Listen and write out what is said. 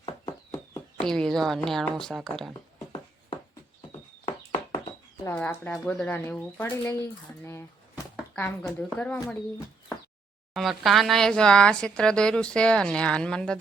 TV જો નેણ ઓછા કરે. એટલે હવે આપણે આ ગોદડાને એવું ઉપાડી લઈએ અને કામ બધું કરવા મળીએ. અમારે કાનાએ જો આ ચિત્ર દોર્યું છે અને હનુમાન દાદા.